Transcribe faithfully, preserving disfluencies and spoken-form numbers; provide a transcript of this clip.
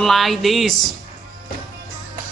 Like this.